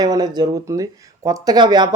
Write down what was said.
అనేది జరుగుతుంది. కొత్తగా వ్యాపారం.